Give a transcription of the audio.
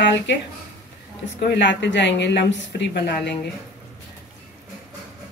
डाल के इसको हिलाते जाएंगे, लम्स फ्री बना लेंगे।